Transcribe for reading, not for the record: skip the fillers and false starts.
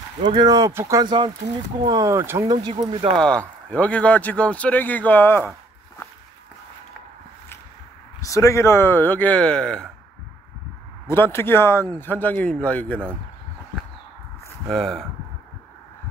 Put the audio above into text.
여기는 북한산 국립공원 정릉지구입니다. 여기가 지금 쓰레기를 여기 무단투기한 현장입니다. 여기는. 예.